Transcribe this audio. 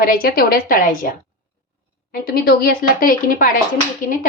भरायच्या तेवढ्याच तळायच्या. आणि तुम्ही दोघी असलात तर एकीने पाडायचे आणि एकीने.